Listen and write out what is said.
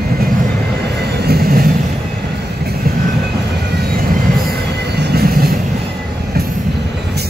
(no speech)